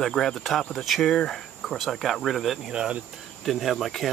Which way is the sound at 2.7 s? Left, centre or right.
Centre.